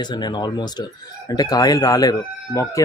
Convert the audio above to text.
నేను ఆల్మోస్ట్, అంటే కాయలు రాలేదు మొక్క.